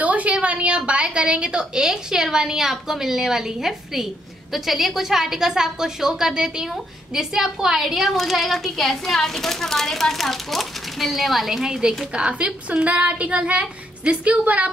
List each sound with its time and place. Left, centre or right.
0.0 s a woman's voice: right; by 11.9 s centre
12.1 s speech: right